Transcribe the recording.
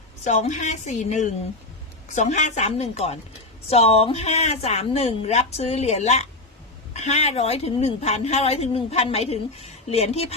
2541 2531 ก่อน 2531 รับซื้อเหรียญละ500ถึง1,000 500ถึง1,000 หมายถึงเหรียญที่